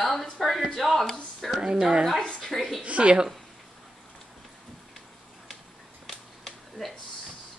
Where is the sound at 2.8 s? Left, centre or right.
Right.